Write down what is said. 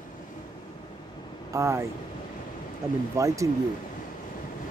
I am inviting you.